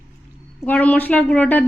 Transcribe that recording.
গরম মশলার গুঁড়োটা।